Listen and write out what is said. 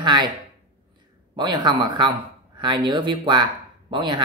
2. 4 nhân 0 bằng 0, 2 nhớ viết qua, 4 nhân 2.